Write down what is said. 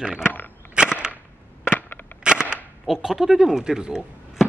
ゃないかな。あ、片手でも打てるぞ。